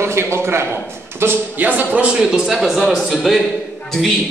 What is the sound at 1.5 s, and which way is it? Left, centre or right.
Speech, right.